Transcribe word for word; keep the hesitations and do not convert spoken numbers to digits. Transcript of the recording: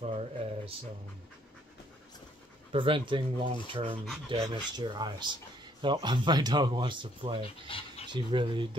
Far as um, preventing long-term damage to your eyes. So my dog wants to play. She really